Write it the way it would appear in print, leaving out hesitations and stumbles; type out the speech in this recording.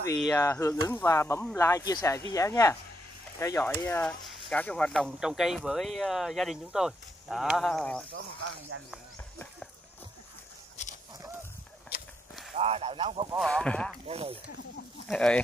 Vì hưởng ứng và bấm like chia sẻ video nha. Theo dõi các cái hoạt động trồng cây với gia đình chúng tôi. Đó. Đó, đậu nóng phố cổ hòn hả?